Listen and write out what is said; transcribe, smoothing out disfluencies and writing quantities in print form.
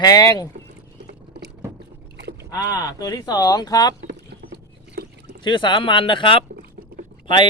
พง ตัวที่สองครับ ชื่อสามัญนะครับ ไพ